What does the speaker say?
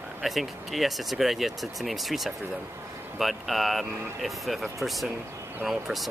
I think, yes, it's a good idea to name streets after them, but if a person, a normal person,